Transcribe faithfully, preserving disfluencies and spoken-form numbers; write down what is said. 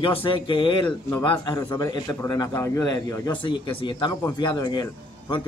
Yo sé que Él nos va a resolver este problema con la ayuda de Dios. Yo sé que si estamos confiados en Él, porque